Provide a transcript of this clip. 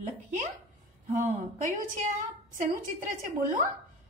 લખીએ. હા, કયું છે આ? શેનું ચિત્ર છે બોલો?